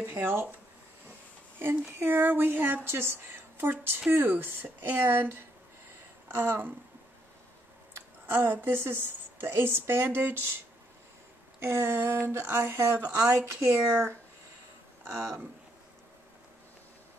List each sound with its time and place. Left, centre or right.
0.0 s speech: right
1.6 s speech: right
7.9 s a sound: right
8.6 s speech: right
11.6 s speech: right
15.1 s speech: right